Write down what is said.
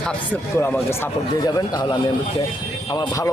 Subscribe করে আমাকে support দিয়ে যাবেন, তাহলে আমি আমাকে আমার ভালো।